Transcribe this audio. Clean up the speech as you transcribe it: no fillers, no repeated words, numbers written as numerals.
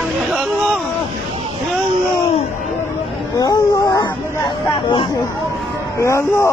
Ya Allah. Ya Allah. Ya Allah. Ya Allah.